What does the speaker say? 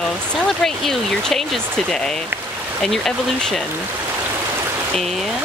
Celebrate you, your changes today, and your evolution. And